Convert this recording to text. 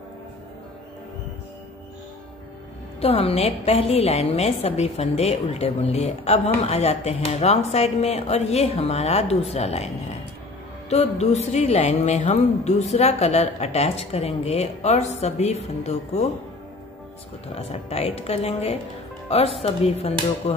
तो हमने पहली लाइन में सभी फंदे उल्टे बुन लिए। अब हम आ जाते हैं रॉन्ग साइड में और ये हमारा दूसरा लाइन है। तो दूसरी लाइन में हम दूसरा कलर अटैच करेंगे और सभी फंदों को इसको थोड़ा सा टाइट कर लेंगे और सभी फंदों को।